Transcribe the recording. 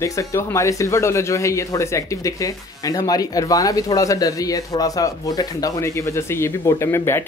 देख सकते हो हमारे सिल्वर डॉलर जो है ये थोड़े से एक्टिव दिख रहे हैं एंड हमारी अरवाना भी थोड़ा सा डर रही है, थोड़ा सा वाटर ठंडा होने की वजह से ये भी बॉटम में बैठ।